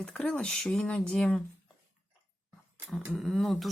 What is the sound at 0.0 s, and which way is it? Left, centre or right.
Speech, centre.